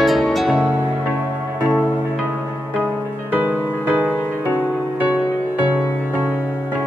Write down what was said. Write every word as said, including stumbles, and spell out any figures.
(no speech)